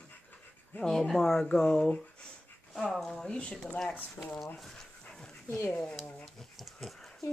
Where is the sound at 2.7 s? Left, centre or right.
Centre.